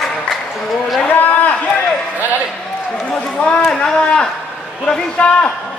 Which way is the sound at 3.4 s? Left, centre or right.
Left.